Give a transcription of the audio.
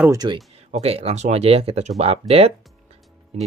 Cuy. Oke, langsung aja ya kita coba update. Ini.